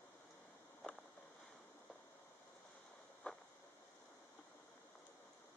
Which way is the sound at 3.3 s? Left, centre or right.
Centre.